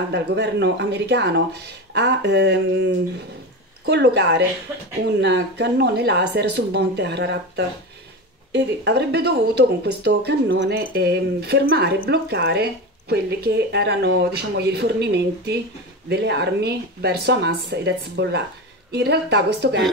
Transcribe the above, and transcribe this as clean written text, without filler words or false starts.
Dal governo americano a collocare un cannone laser sul monte Ararat e avrebbe dovuto con questo cannone fermare, bloccare quelli che erano, diciamo, i rifornimenti delle armi verso Hamas ed Hezbollah. In realtà questo